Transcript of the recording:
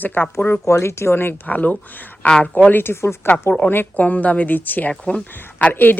কাপড়ের কোয়ালিটি অনেক ভালো, আর কোয়ালিটিফুল কাপড় অনেক কম দামে দিচ্ছি এখন। আর এই